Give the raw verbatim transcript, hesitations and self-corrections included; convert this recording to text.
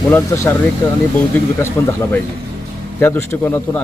मुलांचा शारीरिक आणि बौद्धिक विकास पण झाला पाहिजे. त्या दृष्टिकोनातून.